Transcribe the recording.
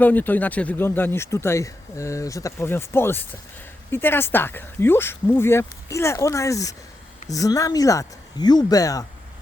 Zupełnie to inaczej wygląda niż tutaj, że tak powiem, w Polsce. I teraz tak, już mówię, ile ona jest z nami lat. Jubea.